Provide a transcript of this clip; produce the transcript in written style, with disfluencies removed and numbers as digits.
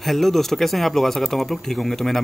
Hello दोस्तों, कैसे हैं आप लोग? आशा करता हूँ आप लोग ठीक होंगे। तो मेरा नाम